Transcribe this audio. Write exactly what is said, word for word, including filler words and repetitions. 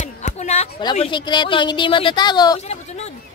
Ako na. Wala pong sikreto ang hindi matatago. Uy, sino sunod?